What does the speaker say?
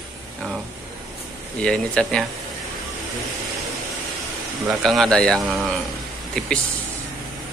Oh, iya, ini catnya. Belakang ada yang tipis.